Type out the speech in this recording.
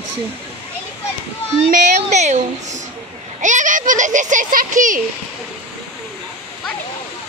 Meu Deus. E agora pra descer isso aqui?